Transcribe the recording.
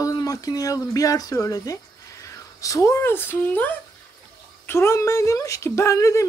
Alın makineyi alın, bir yer söyledi. Sonrasında Turan Bey demiş ki ben de.